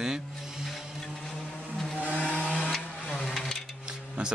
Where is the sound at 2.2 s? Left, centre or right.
Left.